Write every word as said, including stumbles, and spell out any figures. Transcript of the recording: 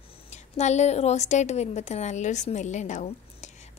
നല്ല റോസ്റ്റായിട്ട് വരുമ്പോൾ തന്നെ നല്ലൊരു സ്മെല്ലുണ്ടാവും.